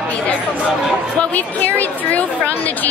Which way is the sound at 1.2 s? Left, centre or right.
Left.